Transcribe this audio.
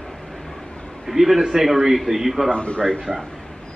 If you're going to sing Aretha, you've got to have a great track.